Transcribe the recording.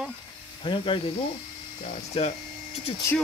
방향까지 되고, 자, 진짜 쭉쭉 치워.